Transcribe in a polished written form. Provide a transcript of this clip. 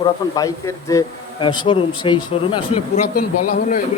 পুরাতন বাইকের যে শোরুম, সেই শোরুমে আসলে পুরাতন বলা হলো এগুলো।